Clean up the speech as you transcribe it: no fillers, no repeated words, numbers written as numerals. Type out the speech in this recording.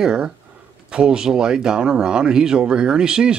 Here, pulls the light down around, and he's over here and he sees